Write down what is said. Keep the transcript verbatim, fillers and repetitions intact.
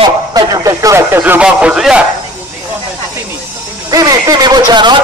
Megyünk egy következő bankhoz, ugye? Timi, Timi, bocsánat!